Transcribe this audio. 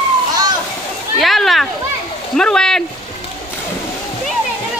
يلا مروان.